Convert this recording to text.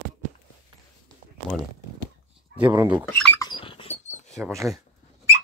Молли. Где Бурундук? Все, пошли.